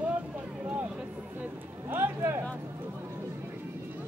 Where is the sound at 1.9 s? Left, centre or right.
Right.